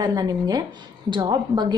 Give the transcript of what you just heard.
ನಿಮಗೆ ಜಾಬ್ ಬಗ್ಗೆ.